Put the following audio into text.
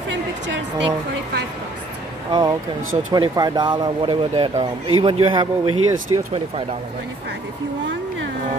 Frame pictures take 45 cost. Oh, okay. So $25, whatever that. Even you have over here is still $25. Right? 25. If you want.